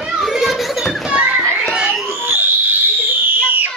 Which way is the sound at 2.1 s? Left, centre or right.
Right.